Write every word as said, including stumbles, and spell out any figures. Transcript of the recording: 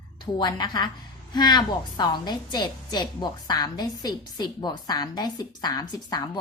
ทวนนะคะห้าบวกสองได้ เจ็ด เจ็ดบวกสามได้ สิบ สิบ บวกสามได้ สิบสาม สิบสามบวก